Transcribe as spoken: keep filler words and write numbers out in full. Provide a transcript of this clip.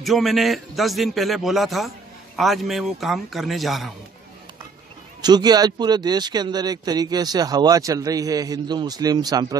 जो मैंने दस दिन पहले बोला था, आज मैं वो काम करने जा रहा हूँ। चूंकि आज पूरे देश के अंदर एक तरीके से हवा चल रही है हिंदू मुस्लिम सांप्रदायिक।